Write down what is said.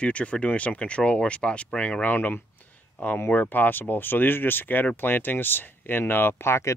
Future for doing some control or spot spraying around them where possible. So these are just scattered plantings in pockets.